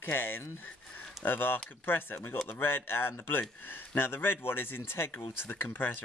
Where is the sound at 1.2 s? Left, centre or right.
Left.